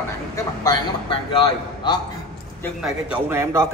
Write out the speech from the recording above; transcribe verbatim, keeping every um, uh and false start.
Nặng cái mặt bàn, cái mặt bàn rời đó. Chân này cái trụ này em đo.